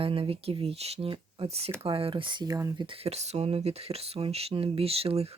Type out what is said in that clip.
На віки вічні. Відсікаю росіян від Херсону, від Херсонщини. Більше лих.